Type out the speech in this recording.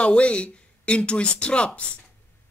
Away into his traps.